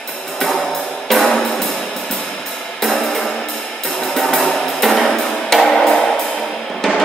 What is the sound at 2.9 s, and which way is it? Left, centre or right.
Music, centre.